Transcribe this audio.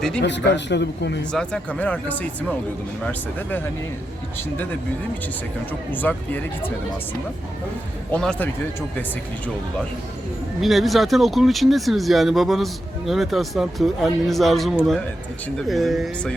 Nasıl Dediğim gibi ben karşıladı bu konuyu? zaten kamera arkası eğitimi alıyordum üniversitede ve hani içinde de büyüdüğüm için sektörün çok uzak bir yere gitmedim aslında. Onlar tabii ki de çok destekleyici oldular. Bir nevi zaten okulun içindesiniz yani. Babanız Mehmet Aslantuğ, anneniz Arzu Muna. Evet, içinde büyüdüm.